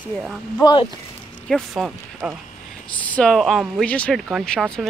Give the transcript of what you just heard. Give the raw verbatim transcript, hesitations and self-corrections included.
Yeah, but your phone. Oh. So, um, we just heard gunshots over